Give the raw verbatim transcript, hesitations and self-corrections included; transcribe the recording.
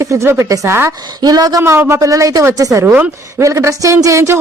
Fridge లో పెట్టేసా. ఈలోగా మా మా పిల్లలు అయితే వచ్చేసారు. వీళ్ళకి డ్రెస్ చేంజ్ చేయించి.